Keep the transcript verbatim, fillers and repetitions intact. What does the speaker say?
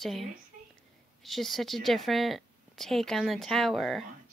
It's just such a different take on the tower.